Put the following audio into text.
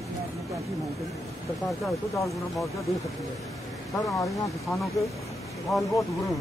सरकार चाहे तो 4 गुना मुआवजा दे सकती है। सर, हमारे यहाँ किसानों के हाल बहुत बुरे हैं।